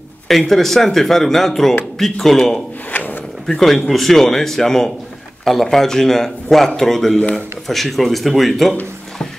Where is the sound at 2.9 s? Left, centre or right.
Left.